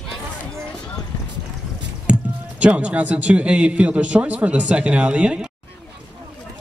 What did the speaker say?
Jones grounds into a fielder's choice for the second out of the inning.